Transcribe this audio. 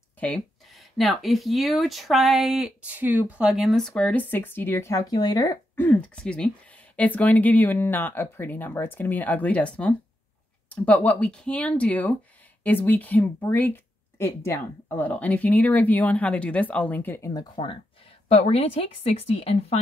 Okay. Now, if you try to plug in the square root of 60 to your calculator, excuse me, it's going to give you not a pretty number. It's going to be an ugly decimal. But what we can do is we can break it down a little. And if you need a review on how to do this, I'll link it in the corner. But we're going to take 60 and find